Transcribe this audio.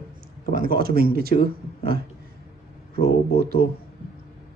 Các bạn gõ cho mình cái chữ rồi, Roboto.